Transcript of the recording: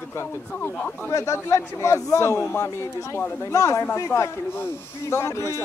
Bă, dar de la ce v-ați luat, mă? Zău, mami de școală, dar mi faina sachele, bă. Dar nu că.